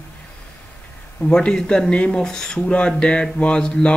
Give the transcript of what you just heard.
What is the name of surah that was